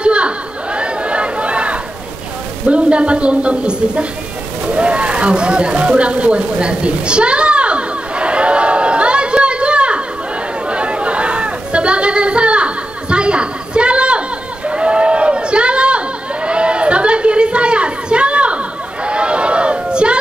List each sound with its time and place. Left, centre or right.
0.0 s chatter: right
2.6 s a man's voice: right
4.7 s a sound: right
10.7 s chatter: right
14.7 s a sound: right
16.4 s chatter: right
19.0 s crowd: right